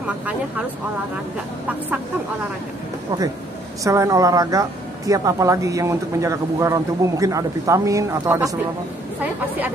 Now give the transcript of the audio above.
Makanya harus olahraga, paksakan olahraga. Oke, selain olahraga, kiat apa lagi yang untuk menjaga kebugaran tubuh? Mungkin ada vitamin atau ada pasti. Apa? Saya pasti ada.